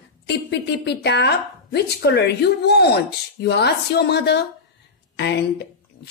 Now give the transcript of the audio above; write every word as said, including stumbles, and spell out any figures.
Tippy tippy tap, which color you want? You ask your mother and